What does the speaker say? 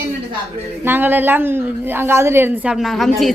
நாங்கள் எல்லாம் அங்கே அதில் இருந்து சாப்பிட்டாங்க. ஹம்சி.